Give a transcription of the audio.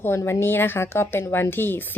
คนวันนี้นะคะก็เป็นวันที่